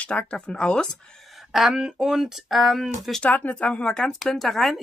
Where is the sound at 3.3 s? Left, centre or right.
Left.